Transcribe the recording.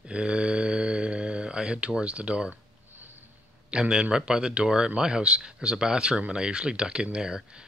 I head towards the door. And then right by the door at my house, there's a bathroom, and I usually duck in there.